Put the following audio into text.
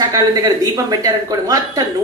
దగ్గర దీపం పెట్టారనుకోండి, మొత్తం.